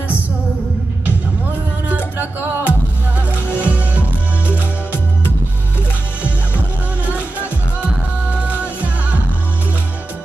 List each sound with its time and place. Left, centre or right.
1.9 s music: right
7.1 s music: centre